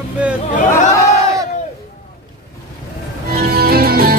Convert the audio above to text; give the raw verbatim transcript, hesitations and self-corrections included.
Ambedkar.